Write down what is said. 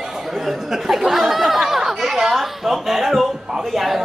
Đúng, để đó luôn, bỏ cái dao.